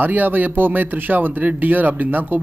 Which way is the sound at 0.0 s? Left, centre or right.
Right.